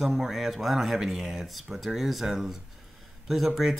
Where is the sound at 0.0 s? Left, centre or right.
Centre.